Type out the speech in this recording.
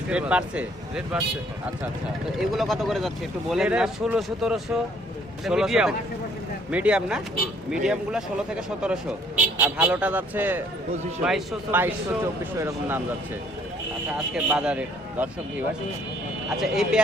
Rate বাড়ছে? Rate বাড়ছে। আচ্ছা আচ্ছা, তো এগুলো কত করে যাচ্ছে একটু বলেন এটা না। 1600 1700। 1600 মিডিয়াম। মিডিয়াম না? মিডিয়াম গুলো 1600 থেকে 1700, আর ভালোটা যাচ্ছে 2200। 2200 2400 এরকম দাম যাচ্ছে। আচ্ছা, আজকের বাজার রেট দর্শক ভিউয়ার্স। আচ্ছা, এই।